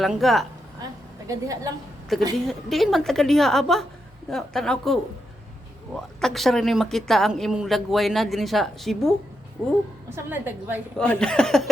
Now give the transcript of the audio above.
Langga. Ah, taga diha lang. Taga diha, diin man taga diha aba. Tanaw ko tagsa rin ni makita ang imong dagway na dinhi sa Cebu. Oh. Unsa man na dagway? Oh.